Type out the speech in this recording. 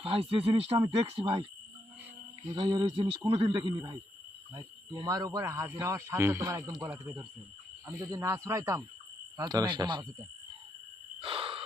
ভাই, যে জিনিসটা আমি দেখছি ভাই, এ ভাই আর এই জিনিস কোনোদিন দেখিনি ভাই। ভাই, তোমার উপরে হাজির হওয়ার সাথে তোমার একদম গলা টিপে ধরছে। আমি যদি না ছড়াইতাম তাহলে তুমি একদম মারা যেতে।